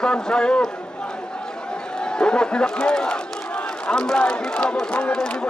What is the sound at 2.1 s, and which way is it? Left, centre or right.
A man's voice, left.